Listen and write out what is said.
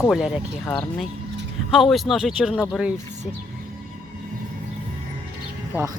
Колір який гарний. А ось наші чорнобривці. Пахнуть.